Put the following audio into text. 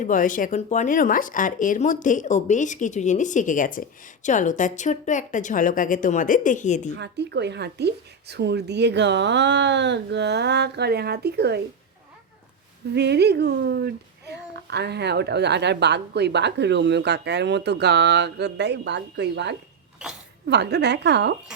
বয়স এখন 15 মাস, আর এর মধ্যেই ও বেশ কিছু জিনিস শিখে গেছে। চলো তার ছোট্ট একটা ঝলক আগে তোমাদের দেখিয়ে দিই। হাতি কই? হাতি সুর দিয়ে গা গা করে, হাতি কই? Very good. আর হ্যাঁ, ওটা আর বাঘ কই? বাঘ রোমিও কাকার মতো গা করে দেয়। বাঘ কই? বাঘ, বাঘটা দেখাও।